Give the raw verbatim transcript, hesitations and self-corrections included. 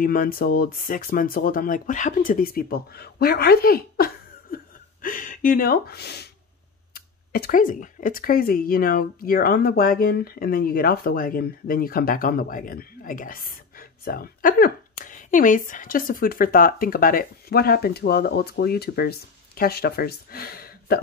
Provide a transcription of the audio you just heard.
Months old, six months old. I'm like, what happened to these people? Where are they? You know? It's crazy. It's crazy. You know, you're on the wagon and then you get off the wagon, then you come back on the wagon, I guess. So I don't know. Anyways, just a food for thought. Think about it. What happened to all the old school YouTubers, cash stuffers? The